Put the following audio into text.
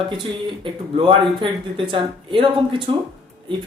কিছু একটু blower effect দিতে চান, এরকম কিছু।